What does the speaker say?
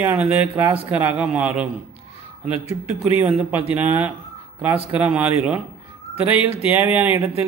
ஆனது கிராஸ்கராக மாறும். அந்த சுட்டுக்குறி வந்து பார்த்தீங்கன்னா கிராஸ்கராக மாறிடும். திரையில் தேவையான இடத்தில்.